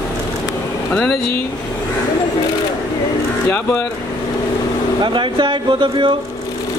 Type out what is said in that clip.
Ananya ji यहाँ पर। Ma'am right side both of you.